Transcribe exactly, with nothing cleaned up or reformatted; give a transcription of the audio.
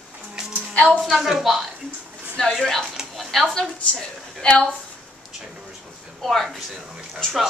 Elf number one. No, you're elf number one. Elf number two. Okay. Elf. Check numbers once again. Orc. Percent on the Troll.